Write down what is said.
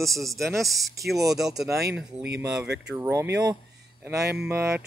This is Dennis, Kilo Delta 9, Lima Victor Romeo, and I'm